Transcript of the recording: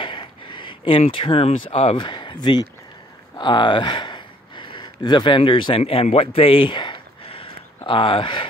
in terms of the vendors and what they